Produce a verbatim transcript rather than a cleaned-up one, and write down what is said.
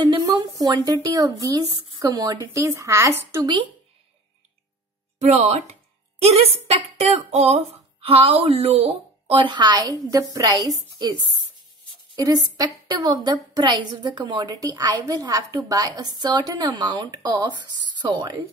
Minimum quantity of these commodities has to be brought irrespective of how low or high the price is. Irrespective of the price of the commodity, I will have to buy a certain amount of salt.